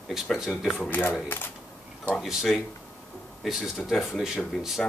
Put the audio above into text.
Expecting a different reality. Can't you see? This is the definition of insanity.